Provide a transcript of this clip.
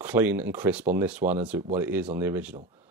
clean and crisp on this one as what it is on the original.